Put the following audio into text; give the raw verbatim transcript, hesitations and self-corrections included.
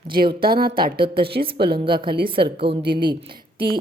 जेवताना ताटं तशीच पलंगाखाली सरकवून दिली. ती.